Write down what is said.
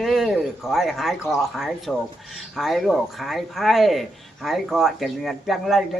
อ ขอให้หายเคราะห์หายโศก หายโรคหายภัย หายเคราะห์เสนียดจังไรเด